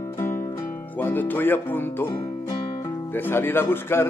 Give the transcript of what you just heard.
Cuando estoy a punto de salir a buscar.